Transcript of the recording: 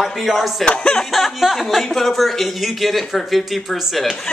Might be our sale. Anything you can leap over, you get it for 50%.